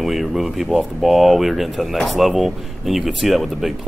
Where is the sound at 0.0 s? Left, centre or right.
Centre.